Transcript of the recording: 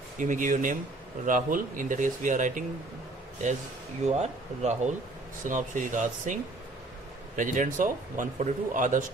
You may give your name Rahul. In that case we are writing as you are Rahul, son of Shri Raj Singh, residents of 142 Adarsh.